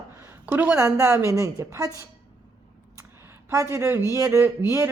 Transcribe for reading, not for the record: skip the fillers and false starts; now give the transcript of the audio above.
그러고 난 다음에는 이제 파지를 위에를.